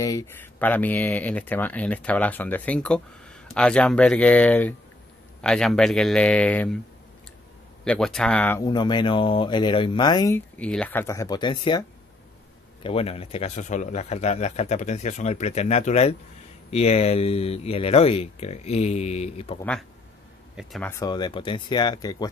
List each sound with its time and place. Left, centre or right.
0.0 s speech: centre
7.8 s speech: centre
12.8 s a man's voice: left
20.5 s speech: centre
20.9 s speech: centre